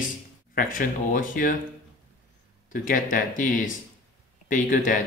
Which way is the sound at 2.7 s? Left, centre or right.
Left.